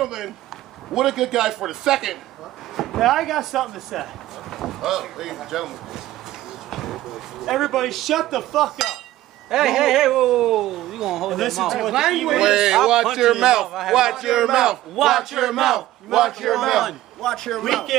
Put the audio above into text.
Gentlemen, what a good guy for the second. Now I got something to say. Oh, ladies and gentlemen. Everybody shut the fuck up. Hey, hey, hey, whoa, whoa, whoa. You gonna hold that mouth. Wait, watch your mouth. Watch your mouth. Watch your mouth. Watch your mouth. Watch your mouth.